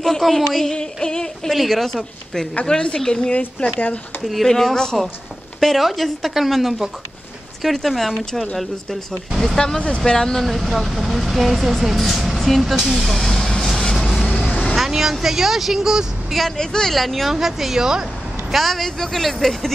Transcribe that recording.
Un poco muy peligroso. Peligroso. Acuérdense que el mío es plateado. Pelirrojo. Pero ya se está calmando un poco. Es que ahorita me da mucho la luz del sol. Estamos esperando nuestro autobús, que ese es el 105. Annyeonghaseyo, chingus. Oigan, eso del annyeonghaseyo, cada vez veo que les